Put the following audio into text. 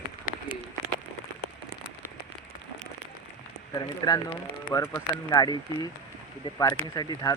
तर मित्रांनो, पर पर्सन गाडीची इथे पार्किंगसाठी 10.